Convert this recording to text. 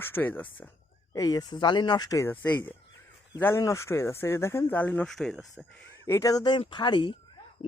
নষ্ট হয়ে যাচ্ছে, এই জালি নষ্ট হয়ে যাচ্ছে, এই যে জালি নষ্ট হয়ে যাচ্ছে, এই যে দেখেন জালি নষ্ট হয়ে যাচ্ছে। এইটা যদি আমি ফাড়ি।